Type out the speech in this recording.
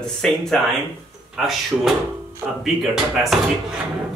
At the same time, assure a bigger capacity.